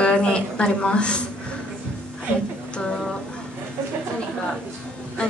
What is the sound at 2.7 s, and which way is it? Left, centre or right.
Music, left.